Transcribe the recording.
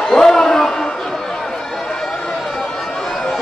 Hold on.